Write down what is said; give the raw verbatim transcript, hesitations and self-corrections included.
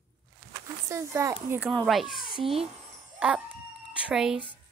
After that, you're gonna write C up trace.